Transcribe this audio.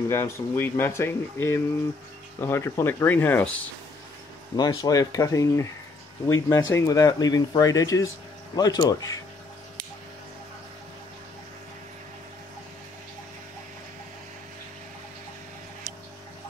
Down some weed matting in the hydroponic greenhouse. Nice way of cutting the weed matting without leaving frayed edges. Blowtorch.